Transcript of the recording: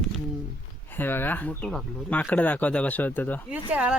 हे बघा. मोठं लागलो रे. माकडं दाखवतो कसं होतं तो.